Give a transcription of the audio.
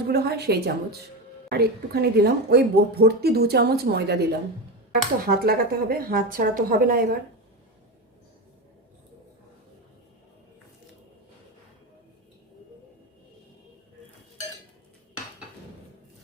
গুলো হয় সেই চামচ। আর একটুখানি দিলাম, ওই ভর্তি 2 চামচ ময়দা দিলাম। আর তো হাত লাগাতে হবে, হাত ছাড়া তো হবে না এবার।